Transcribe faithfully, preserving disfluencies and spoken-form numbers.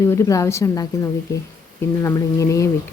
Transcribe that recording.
ഒരു പ്രാവശ്യം ഉണ്ടാക്കി നോക്കിക്കേ, പിന്നെ നമ്മളിങ്ങനെയേ വെക്കും.